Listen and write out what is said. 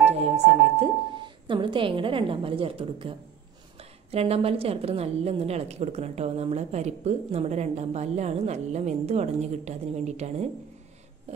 സമയത്ത് നമ്മൾ തേങ്ങയുടെ രണ്ടാം പാൽ ചേർത്ത് കൊടുക്കുക. രണ്ടാം പാൽ ചേർത്തിട്ട് നല്ല ഒന്നുകൂടെ ഇളക്കി കൊടുക്കണം കേട്ടോ. നമ്മളെ പരിപ്പ് നമ്മുടെ രണ്ടാം പാലിലാണ് നല്ല വെന്ത് ഉടഞ്ഞ് കിട്ടുക. അതിന് വേണ്ടിയിട്ടാണ്.